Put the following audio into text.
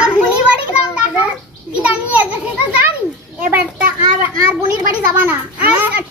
বোনের বাড়ি গেলাম, দেখা কিটা নিয়ে গেছে তো জানি। এবার আর বোনের বাড়ি যাবা না।